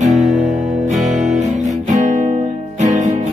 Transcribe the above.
(no speech)